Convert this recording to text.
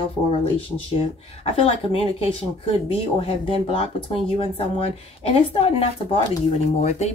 For a relationship. I feel like communication could be or have been blocked between you and someone, and it's starting not to bother you anymore. If they